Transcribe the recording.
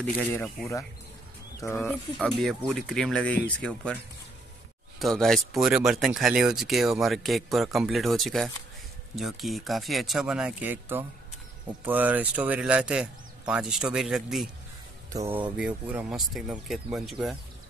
दिखाई दे रहा पूरा। तो अब ये पूरी क्रीम लगेगी इसके ऊपर। तो गाइस पूरे बर्तन खाली हो चुके हैं, हमारा केक पूरा कंप्लीट हो चुका है, जो कि काफ़ी अच्छा बना है केक। तो ऊपर स्ट्रॉबेरी लाए थे, 5 स्ट्रॉबेरी रख दी, तो अभी वो पूरा मस्त एकदम केक बन चुका है।